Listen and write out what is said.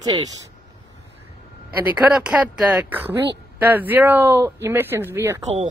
British. And they could have kept the zero emissions vehicle.